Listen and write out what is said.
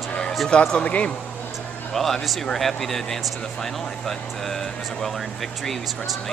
Your thoughts on the game? Well, obviously we're happy to advance to the final. I thought it was a well-earned victory. We scored some nice